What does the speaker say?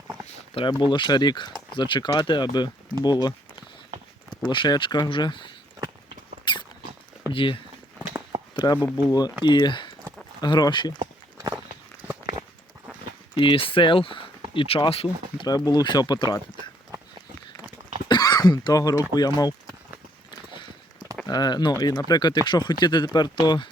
Треба було ще рік зачекати, аби було лошечка вже. Тоді треба було і гроші, і сил, і часу. Треба було все потратити. Того року я мав. Ну і, наприклад, якщо хотіти тепер, то.